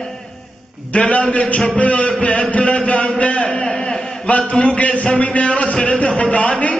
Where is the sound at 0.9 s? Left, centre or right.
Left.